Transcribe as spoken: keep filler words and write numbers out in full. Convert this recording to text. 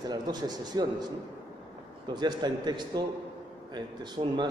Las doce sesiones, ¿no? Entonces ya está en texto, este, son más.